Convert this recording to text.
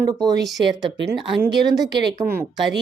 போய் சேர்த்த பின் அங்கிருந்து கிடைக்கும் கரி.